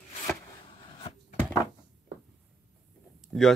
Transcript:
You are